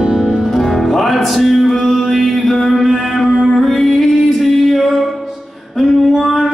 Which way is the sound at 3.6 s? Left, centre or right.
Centre.